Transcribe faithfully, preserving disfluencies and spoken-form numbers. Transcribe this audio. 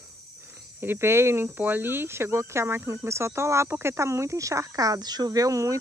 Ele veio, limpou ali, chegou aqui, a máquina começou a atolar porque tá muito encharcado. Choveu muito.